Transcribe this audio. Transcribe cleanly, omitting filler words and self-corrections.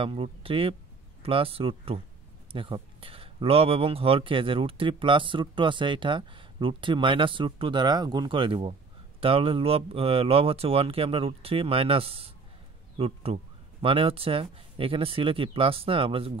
Root three plus root two. দেখো, লব এবং হরকে যে root three plus root two আছে, এটা root three minus root two দ্বারা গুণ করে দিব। তাহলে লব হচ্ছে ওয়ানকে আমরা root three minus root two, মানে হচ্ছে এখানে ছিল কি প্লাস না, আমরা।